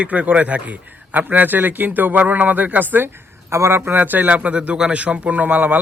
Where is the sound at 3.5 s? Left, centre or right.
Right.